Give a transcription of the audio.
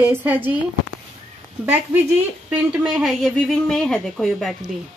Base है जी, back भी जी print में है, ये वीविंग में है। देखो ये बैक भी।